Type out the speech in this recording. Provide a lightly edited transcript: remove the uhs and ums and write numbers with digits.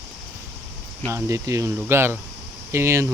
Na andito yung lugar. Eh ngayon.